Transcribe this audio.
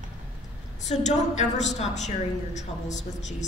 So don't ever stop sharing your troubles with Jesus.